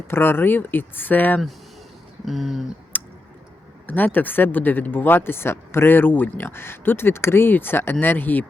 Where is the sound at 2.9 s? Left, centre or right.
Left.